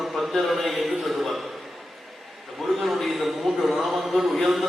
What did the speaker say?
பஞ்சரணை என்று சொல்லுவார். இந்த முருகனுடைய இந்த மூன்று நாமங்கள் உயர்ந்த